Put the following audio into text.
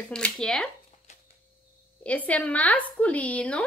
Como que é? Esse é masculino.